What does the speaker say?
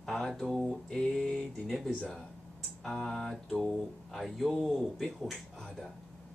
Áádóó éí Diné bizaad t'áadoo ayóo bíhooł'aah da.